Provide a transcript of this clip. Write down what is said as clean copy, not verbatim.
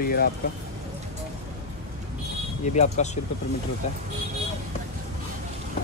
ये रहा आपका, ये भी आपका 80 रुपये पर मीटर होता है।